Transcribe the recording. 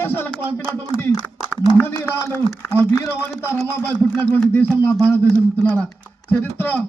దేశాలకు పంపినటువంటి మహనీయురాలు ఆ వీర వనిత రమాబాయి పుట్టినటువంటి దేశం నా భారతదేశం మిత్రులారా. చరిత్ర.